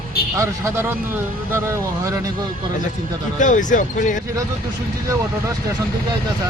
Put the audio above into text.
আর সাধারণ হয়রানি করার চিন্তাধারা। কিতা হয়েছে অক্ষণে? সেটা তো শুনছি যে অটোটা স্টেশন থেকে আইতাছে।